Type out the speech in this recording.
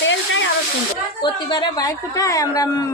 তেলটাই আরো সুন্দর। প্রতিবারে ভাইফোঁটায় আমরা।